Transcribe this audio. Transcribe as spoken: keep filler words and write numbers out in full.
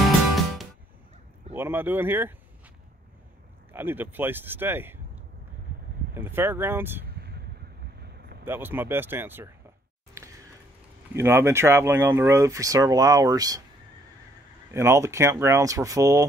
What am I doing here? I need a place to stay. In the fairgrounds, that was my best answer. You know, I've been traveling on the road for several hours, and all the campgrounds were full.